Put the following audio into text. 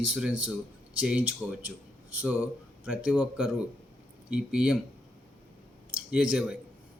Insurance చేయించుకోవచ్చు. So ప్రతి ఒక్కరూ ఈ PMAJY.